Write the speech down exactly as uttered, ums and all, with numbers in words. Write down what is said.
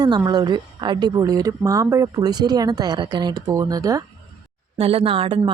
നമ്മളൊരു അടിപൊളി ഒരു മാമ്പഴ പുളിശ്ശേരിയാണ് തയ്യാറാക്കാനായിട്ട് പോകുന്നത്. നല്ല നാടൻ.